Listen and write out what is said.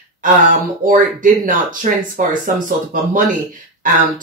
or did not transfer some sort of a money.